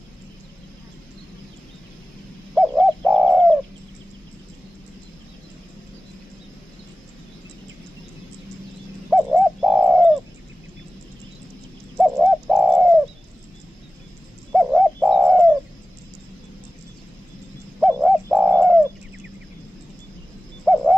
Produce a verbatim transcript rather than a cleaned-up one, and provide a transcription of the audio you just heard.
(no speech)